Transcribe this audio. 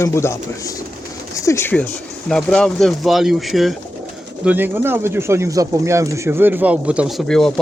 Budapeszt. Z tych świeżych. Naprawdę wwalił się do niego. Nawet już o nim zapomniałem, że się wyrwał, bo tam sobie łapałem.